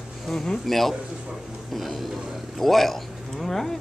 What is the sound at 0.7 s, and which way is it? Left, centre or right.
Speech, centre.